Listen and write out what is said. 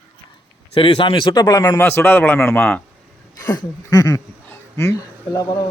சரி சாமி, சுட்ட பழம் வேணுமா சுடாத பழம் வேணுமா? ம். எல்லா பழமும்.